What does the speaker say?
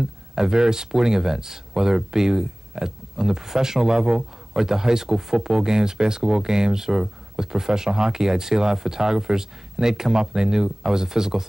At various sporting events, whether it be on the professional level or at the high school football games, basketball games, or with professional hockey, I'd see a lot of photographers, and they'd come up and they knew I was a physical